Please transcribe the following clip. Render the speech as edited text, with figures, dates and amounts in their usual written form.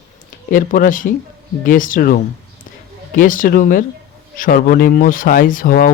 এরপর আসি guest room. Guest রুমের সর্বনিম্ন সাইজ হওয়া